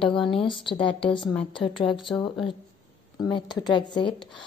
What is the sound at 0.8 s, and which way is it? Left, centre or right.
A woman's voice, left.